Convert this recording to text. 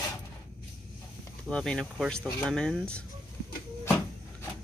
Loving, of course, the lemons.